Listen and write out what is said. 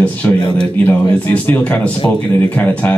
Just to show y'all that, you know, it's still kind of spoken and it kind of ties.